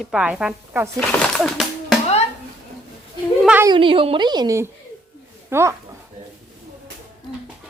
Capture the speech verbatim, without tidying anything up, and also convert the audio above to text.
ปลายพันเก้าสิบ มาอยู่นี่หงบ่ได้นี่ เนาะ